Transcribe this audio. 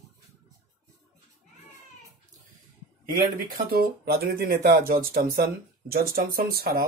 ইংল্যান্ডের বিখ্যাত রাজনীতি নেতা জর্জ টমসন। জর্জ টমসন ছাড়াও